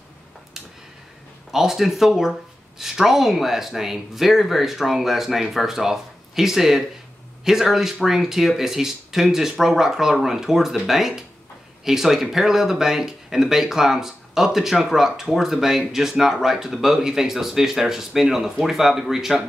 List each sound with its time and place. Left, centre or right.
1.5 s speech: centre